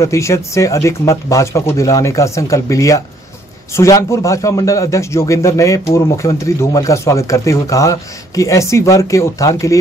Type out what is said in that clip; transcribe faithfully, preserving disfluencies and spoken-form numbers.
प्रतिशत से अधिक मत भाजपा को दिलाने का संकल्प भी लिया। सुजानपुर भाजपा मंडल अध्यक्ष जोगिंदर ने पूर्व मुख्यमंत्री धूमल का स्वागत करते हुए कहा कि एससी वर्ग के उत्थान के लिए।